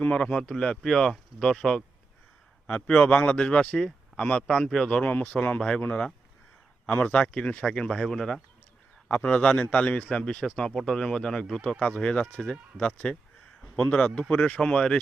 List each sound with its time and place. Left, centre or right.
0.0 s speech: centre
9.0 s speech: centre